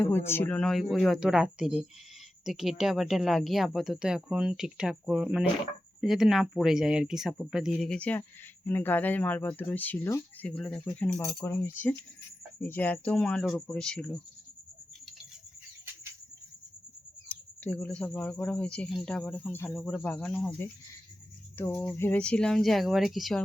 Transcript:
হচ্ছিল না ওই ওই অত রাত্রিরে। তো কেটে আবারটা লাগিয়ে আপাতত এখন ঠিকঠাক মানে যাতে না পড়ে যায় আর কি, সাপোর্টটা দিয়ে রেখেছে। আর এখানে গাদা মালপত্র ছিল, সেগুলো দেখো এখানে বার করা হয়েছে। এই যে এত মাল ওর উপরে ছিল, তো এগুলো সব বার করা হয়েছে। এখানটা আবার এখন ভালো করে বাগানো হবে। তো ভেবেছিলাম যে একবারে কিছু আর।